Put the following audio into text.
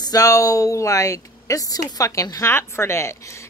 So, like, it's too fucking hot for that.